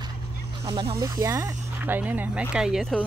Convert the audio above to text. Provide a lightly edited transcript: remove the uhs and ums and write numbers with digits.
Mà mình không biết giá. Đây nữa nè, mấy cây dễ thương.